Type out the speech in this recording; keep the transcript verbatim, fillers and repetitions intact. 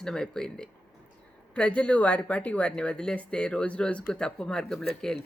అయిపోయింది. ప్రజలు వారి పాటికి వారిని వదిలేస్తే రోజు రోజుకు తప్పు మార్గంలోకి.